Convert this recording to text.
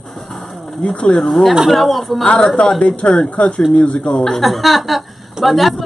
You clear the room. That's what I want for my I'd have thought they turned country music on in here. But that's what.